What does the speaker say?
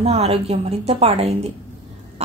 ఆరోగ్యం మరింత పాడైంది.